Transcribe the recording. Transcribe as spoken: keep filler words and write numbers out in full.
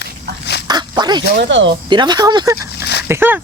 Ah, pare. Jowa to. Tinama mo. Teka lang.